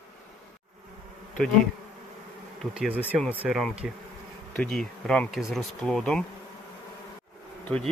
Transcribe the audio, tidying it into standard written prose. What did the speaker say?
Тоді тут є засів на ці рамки. Тоді рамки з розплодом. Тоді